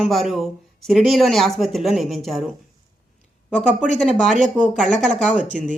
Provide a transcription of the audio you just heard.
వారు షిరిడీలోని ఆసుపత్రిలో నియమించారు. ఒకప్పుడు ఇతని భార్యకు కళ్ళకలక వచ్చింది.